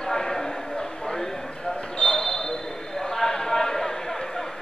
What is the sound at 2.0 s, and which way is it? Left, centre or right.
Basketball bounce, left.